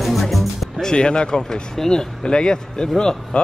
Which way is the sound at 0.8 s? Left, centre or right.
Left.